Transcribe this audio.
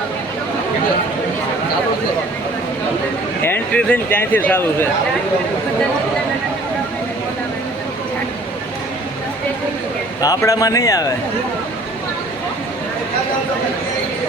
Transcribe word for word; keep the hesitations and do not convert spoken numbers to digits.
Entry થઈને ત્યાંથી ચાલુ છે. આપણામાં નહીં આવે.